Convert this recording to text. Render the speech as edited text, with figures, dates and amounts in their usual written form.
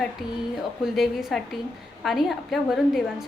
कुलदेवीसाठी आणि आपल्या वरुण देवांसाठी.